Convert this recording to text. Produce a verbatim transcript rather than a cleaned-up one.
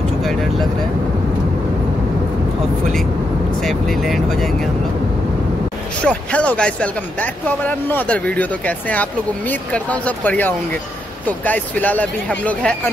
चुका है, डर लग रहा है। Hopefully safely land हो जाएंगे हम लोग। So hello guys, welcome back to our another video. तो कैसे हैं आप लोग? उम्मीद करता हूँ सब बढ़िया होंगे। तो गाइस फिलहाल अभी हम लोग हैं।